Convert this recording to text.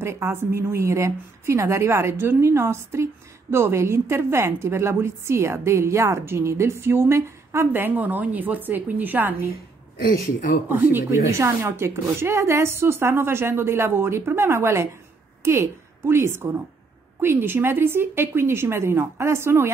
A sminuire, fino ad arrivare ai giorni nostri, dove gli interventi per la pulizia degli argini del fiume avvengono ogni forse 15 anni. Eh sì, ogni 15 anni a occhio e croce. E adesso stanno facendo dei lavori. Il problema qual è? Che puliscono 15 metri sì e 15 metri no. Adesso noi